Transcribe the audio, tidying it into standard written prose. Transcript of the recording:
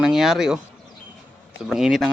Nangyari oh. Sobrang init ng